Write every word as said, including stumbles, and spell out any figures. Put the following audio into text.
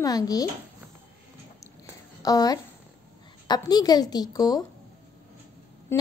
मांगी और अपनी गलती को।